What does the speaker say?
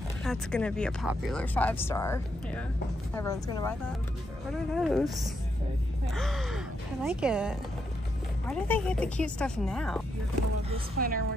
That's gonna be a popular 5-star. Yeah. Everyone's gonna buy that. What are those? I like it. Why do they get the cute stuff now? You're gonna love this planner.